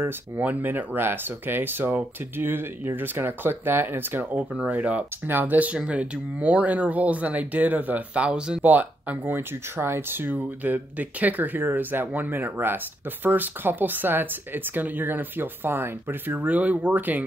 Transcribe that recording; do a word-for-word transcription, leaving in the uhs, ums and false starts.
One minute rest, okay? So to do, you're just gonna click that and it's gonna open right up. Now this, I'm gonna do more intervals than I did of the thousand, but I'm going to try to, the, the kicker here is that one minute rest. The first couple sets, it's gonna, you're gonna feel fine, but if you're really working